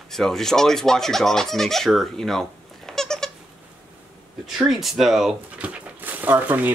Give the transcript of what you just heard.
So just always watch your dogs, make sure, you know. The treats, though, are from the